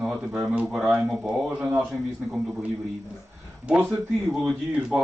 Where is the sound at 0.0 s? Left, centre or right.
Centre.